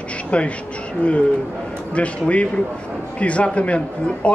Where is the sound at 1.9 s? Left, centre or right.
Left.